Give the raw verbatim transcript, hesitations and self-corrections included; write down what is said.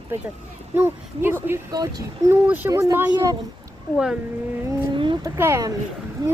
Пити. Ну, Nie śmieszkodzi. Ну, Шимон має о, м, ну таке.